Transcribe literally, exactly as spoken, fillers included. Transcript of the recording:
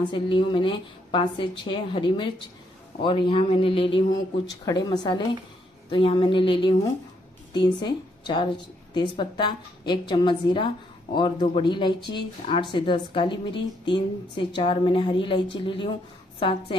से ली हूँ मैंने पाँच से छः हरी मिर्च और यहाँ मैंने ले ली हूँ कुछ खड़े मसाले। तो यहाँ मैंने ले ली हूँ तीन से चार तेज़पत्ता, एक चम्मच ज़ीरा और दो बड़ी इलायची, आठ से दस काली मिरी, तीन से चार मैंने हरी इलायची ले ली हूँ, सात से।